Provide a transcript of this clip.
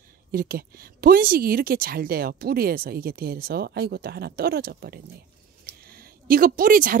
이렇게 번식이 이렇게 잘 돼요. 뿌리에서 이게 돼서. 아이고 또 하나 떨어져 버렸네요. 이거 뿌리 잘.